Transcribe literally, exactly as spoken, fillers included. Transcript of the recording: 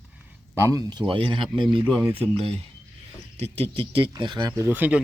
ปั๊มสวยนะครับ ไม่มีรั่วไม่ซึมเลย กิ๊กกิ๊กกิ๊กกิ๊กนะครับไปดูเครื่องยนต์